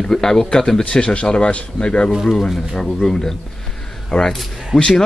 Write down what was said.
I will cut them with scissors, otherwise maybe I will ruin them. Alright. We see.